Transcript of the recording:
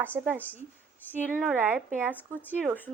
পাশাপাশি শিলনোড়ায় পেঁয়াজ কুচি, রসুন।